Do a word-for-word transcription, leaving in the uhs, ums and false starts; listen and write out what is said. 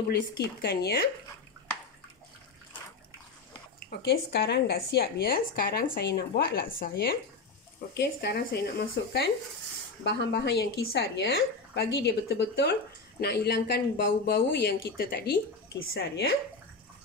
Boleh skipkan ya. Okey, sekarang dah siap ya. Sekarang saya nak buat laksa ya. Okey, sekarang saya nak masukkan bahan-bahan yang kisar ya. Bagi dia betul-betul nak hilangkan bau-bau yang kita tadi kisar ya.